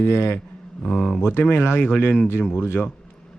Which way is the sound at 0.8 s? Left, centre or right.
Centre.